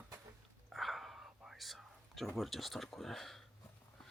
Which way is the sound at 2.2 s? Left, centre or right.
Centre.